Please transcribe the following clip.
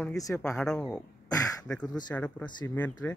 କ'ଣ କି ସେ ପାହାଡ଼ ଦେଖନ୍ତୁ, ସିଆଡ଼େ ପୁରା ସିମେଣ୍ଟରେ।